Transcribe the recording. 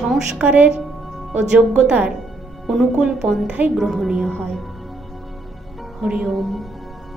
সংস্কারের ও যোগ্যতার অনুকূল পন্থাই গ্রহণীয় হয়। হরি ওম।